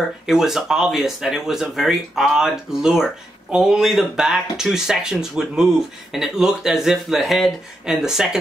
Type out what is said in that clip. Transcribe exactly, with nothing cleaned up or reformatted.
It was obvious that it was a very odd lure. Only the back two sections would move, and it looked as if the head and the second